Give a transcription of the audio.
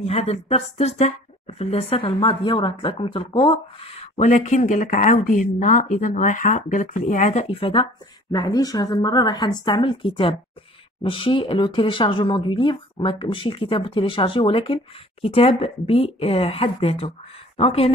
هذا الدرس درته في السنة الماضية وراه لكم تلقوه، ولكن قال لك عاوديه لنا. إذا رايحة قال لك في الإعادة افاده، معليش هذه المرة رايحة نستعمل الكتاب، ماشي le téléchargement du livre، ماشي الكتاب téléchargé، ولكن كتاب بحد ذاته. Donc.